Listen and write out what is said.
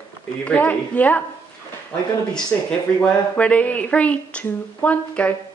Are you ready? Yeah. I'm going to be sick everywhere. Ready? 3, 2, 1, go.